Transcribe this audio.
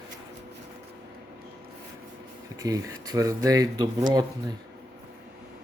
Такий твердий, добротний.